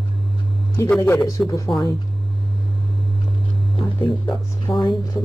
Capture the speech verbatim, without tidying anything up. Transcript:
You're gonna get it super fine. I think that's fine for